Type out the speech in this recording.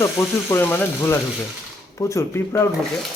প্রচুর পরিমাণে ধুলা ঢুকে, প্রচুর পিঁপড়াও ঢুকে।